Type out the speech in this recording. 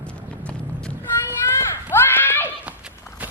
อะไรอ่ะ